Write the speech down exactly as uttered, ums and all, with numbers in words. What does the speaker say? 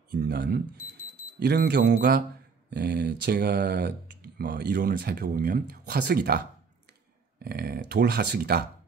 있는 이런 경우가 제가 뭐 이론을 살펴보면 화석이다, 돌화석이다.